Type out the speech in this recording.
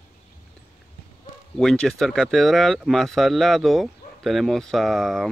Winchester Catedral. Más al lado tenemos a